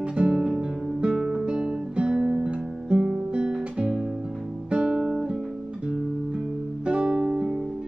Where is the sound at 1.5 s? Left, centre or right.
Right.